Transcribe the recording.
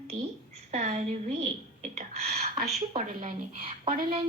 Survey. এটা আসি পরের লাইনে। পরের লাইন।